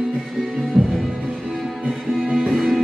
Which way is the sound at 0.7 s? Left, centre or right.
Centre.